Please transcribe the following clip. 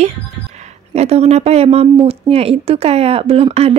Nggak tahu kenapa ya, moodnya itu kayak belum ada.